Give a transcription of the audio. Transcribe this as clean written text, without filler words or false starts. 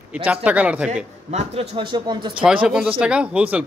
এই চারটা কালার থাকবে। মাত্র 650। 650 টাকা হোলসেল।